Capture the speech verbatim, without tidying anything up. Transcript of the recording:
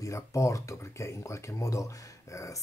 Di rapporto, perché in qualche modo eh,